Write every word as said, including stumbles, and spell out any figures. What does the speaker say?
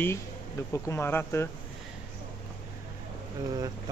După cum arată uh,